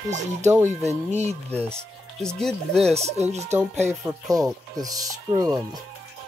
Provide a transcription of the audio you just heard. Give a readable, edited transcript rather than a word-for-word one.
You don't even need this. Just get this and just don't pay for Colt, because screw him.